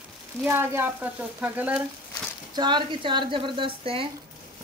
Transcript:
ये आ गया आपका चौथा कलर। चार के चार जबरदस्त हैं।